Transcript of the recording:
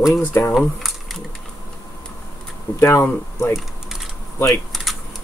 Wings down, like.